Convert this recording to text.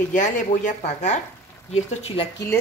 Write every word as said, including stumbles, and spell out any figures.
Ya le voy a apagar y estos chilaquiles.